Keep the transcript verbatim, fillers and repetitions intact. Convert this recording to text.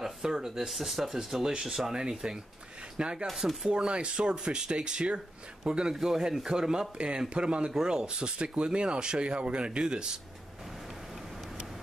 A third of this. This stuff is delicious on anything. Now I got some four nice swordfish steaks here. We're gonna go ahead and coat them up and put them on the grill. So stick with me and I'll show you how we're gonna do this.